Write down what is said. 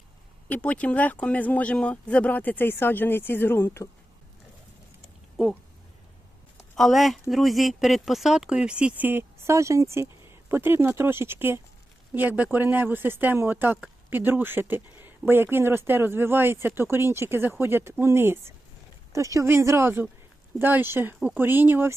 І потім легко ми зможемо забрати цей саджанець із ґрунту. О. Але, друзі, перед посадкою всі ці саджанці потрібно трошечки якби кореневу систему отак підрушити, бо як він росте, розвивається, то корінчики заходять униз. То щоб він зразу далі укорінювався.